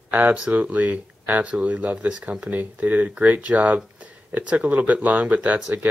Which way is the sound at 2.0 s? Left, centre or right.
Centre.